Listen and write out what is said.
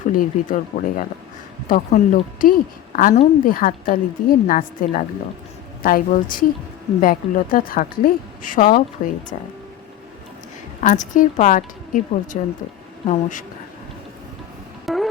ফুলির ভিতর পড়ে গেল। তখন লোকটি আনন্দে হাততালি দিয়ে নাচতে লাগলো। তাই বলছি, ব্যাকুলতা থাকলে সব হয়ে যায়। আজকের পাঠ এ পর্যন্ত। নমস্কার।